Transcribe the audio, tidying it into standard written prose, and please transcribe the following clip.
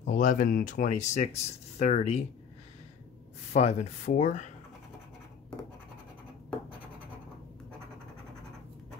11, 26, 30, 5 and 4.